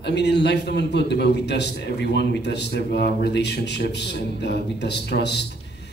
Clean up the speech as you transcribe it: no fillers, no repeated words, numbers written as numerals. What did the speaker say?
I mean, in life naman po, di ba, we test everyone, we test relationships, and we test trust.